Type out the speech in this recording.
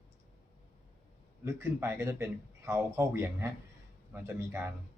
ลึกขึ้นไปก็จะเป็นเพลาข้อเหวี่ยงนะฮะ มันจะมีการ